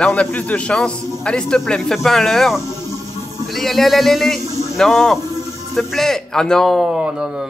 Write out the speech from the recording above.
Là, on a plus de chance. Allez, s'il te plaît, me fais pas un leurre. Allez, allez, allez, allez, allez. Non, s'il te plaît. Ah non, non, non,